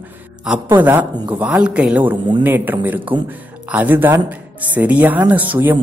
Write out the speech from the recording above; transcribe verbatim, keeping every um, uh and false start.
அப்போதான் உங்க வாழ்க்கையில ஒரு முன்னேற்றம் இருக்கும். அதுதான் சரியான சுய.